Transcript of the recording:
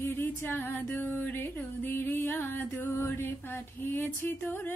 চাদরে রোদের আদরে পাঠিয়েছি তোর।